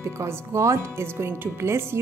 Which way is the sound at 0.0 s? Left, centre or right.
Right.